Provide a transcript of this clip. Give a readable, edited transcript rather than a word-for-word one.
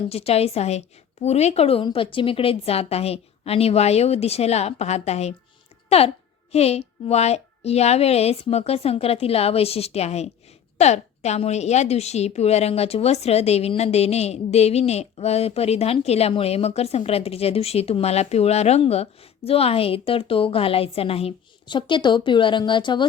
45 आहे. पूर्वेकडून पश्चिमेकडे जात आहे आणि वायव्य दिशेला पाहत आहे. तर हे यावेळेस मकर संक्रांतीला वैशिष्ट्य आहे. तर त्यामुळे या दिवशी पिवळ्या रंगाचे वस्त्र देवींना देणे, देवीने परिधान केल्यामुळे मकर संक्रांतीच्या दिवशी तुम्हाला पिवळा रंग जो आहे तर तो घालायचा नाही. शक्यतो पिवळ्या रंगाच्या.